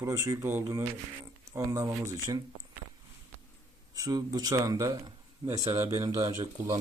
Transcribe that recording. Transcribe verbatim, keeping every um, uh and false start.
ProShield olduğunu anlamamız için şu bıçağın da mesela benim daha önce kullandığım.